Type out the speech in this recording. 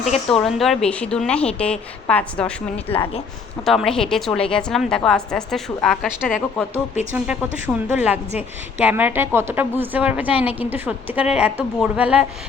থেকে তোরণদুয়ার বেশি দূর না, হেঁটে 5-10 মিনিট লাগে। তো আমরা হেঁটে চলে গেছিলাম। দেখো আস্তে আস্তে আকাশটা দেখো কত, পেছনটা কত সুন্দর লাগছে। ক্যামেরাটা কতটা বুঝতে পারবে জানি না, কিন্তু সত্যিকারের এত ভোরবেলা।